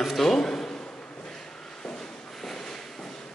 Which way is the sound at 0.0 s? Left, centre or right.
Centre.